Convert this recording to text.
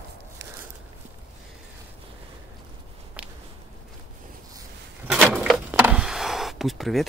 Пусть проветрится.